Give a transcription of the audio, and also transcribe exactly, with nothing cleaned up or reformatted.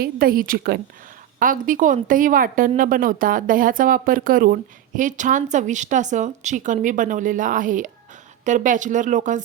दही चिकन. अगदी कोणतंही वाटण न बनवता दह्याचा वापर करून हे छान चविष्ट असं चिकन मी बनवलेलं आहे. तर बॅचलर लोकांसाठी.